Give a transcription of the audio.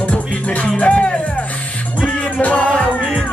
Put it, me feel like weed, more weed.